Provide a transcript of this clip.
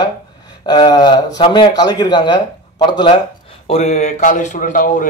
செம்மையாக கலக்கியிருக்காங்க படத்தில். ஒரு காலேஜ் ஸ்டூடெண்ட்டாகவும் ஒரு